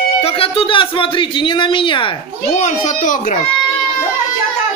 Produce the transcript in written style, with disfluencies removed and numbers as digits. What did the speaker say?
Только туда смотрите, не на меня. Вон фотограф.